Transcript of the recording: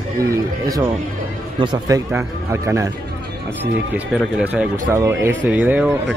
Y eso nos afecta al canal. Así que espero que les haya gustado este video.